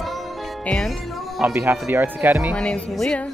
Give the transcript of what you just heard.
And on behalf of the Arts Academy, my name's Malia.